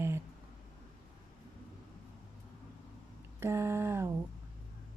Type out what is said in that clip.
8 9